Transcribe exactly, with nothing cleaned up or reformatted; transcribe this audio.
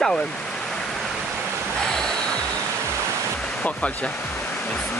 Chciałem. Pochwal się.